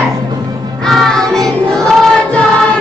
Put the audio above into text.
I'm in the Lord's army.